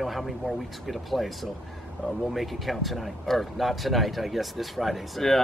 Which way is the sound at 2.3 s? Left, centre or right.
Centre.